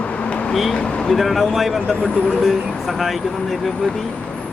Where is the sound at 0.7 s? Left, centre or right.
Left.